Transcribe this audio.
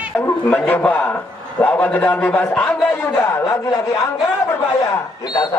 Mencoba lakukan tendangan bebas Angga Yuda, lagi-lagi Angga berbahaya. Kita.